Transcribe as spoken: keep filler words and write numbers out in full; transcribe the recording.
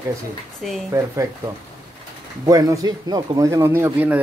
Que sí. Sí. Perfecto. Bueno, sí, no, como dicen los niños, viene de